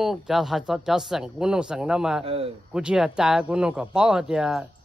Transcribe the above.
Cov xeem kuv nug xeem no mas kuv tsis has cas, kuv nug kom paub hais tias.